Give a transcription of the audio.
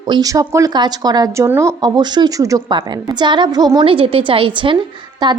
ওই সকল কাজ করার জন্য অবশ্যই সুযোগ পাবেন। যারা ভ্রমণে যেতে চাইছেন তাদের।